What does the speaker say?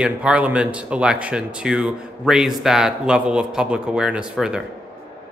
Parliament election to raise that level of public awareness further?